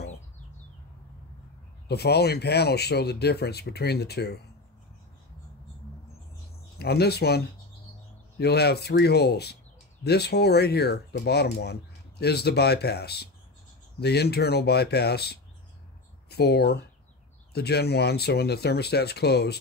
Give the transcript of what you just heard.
The following panels show the difference between the two. On this one, you'll have three holes. This hole right here, the bottom one, is the bypass, the internal bypass for the Gen 1. So when the thermostat's closed,